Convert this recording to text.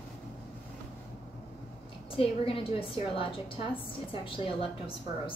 Today we're going to do a serologic test. It's actually a leptospirosis.